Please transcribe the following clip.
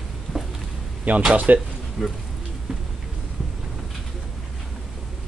You don't trust it? Nope.